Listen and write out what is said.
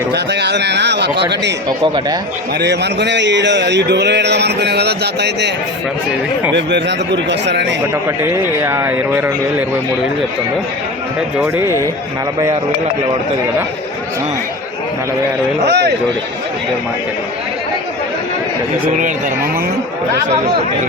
జత కాదు నాయనా, ఒక్కొక్కటి. ఒక్కొక్కటే. మరి ఏమనుకునే యూట్యూబ్లో పెడదాం అనుకునే కదా జత అయితే. ఫ్రెండ్స్, ఇది రేపు సంత గురికి వస్తారని. ఒకటొకటి 22,000, 23,000 చెప్తుండు. అంటే జోడి 46,000 అట్లా పడుతుంది కదా. 46,000 పడుతుంది జోడి ఇద్దరు మార్కెట్లో. యూట్యూబ్లో పెడతారు మమ్మల్ని. పెద్ద సైజు పొట్టేళ్ళు.